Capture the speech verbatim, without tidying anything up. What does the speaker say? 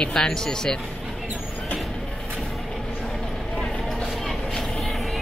Pants is it?